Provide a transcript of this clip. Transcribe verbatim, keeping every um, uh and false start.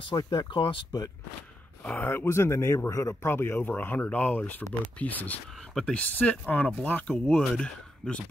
Like that cost, but uh, it was in the neighborhood of probably over a hundred dollars for both pieces. But they sit on a block of wood. There's a